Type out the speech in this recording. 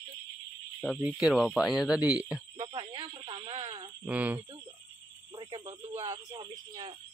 Saya pikir bapaknya tadi. Bapaknya pertama. Itu mereka berdua habisnya.